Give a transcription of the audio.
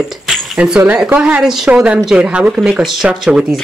And so let's go ahead and show them, Jade, how we can make a structure with these.